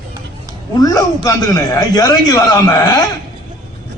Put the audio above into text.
உள்ள உட்கார்ந்துக்கின்னு இறங்கி வராம.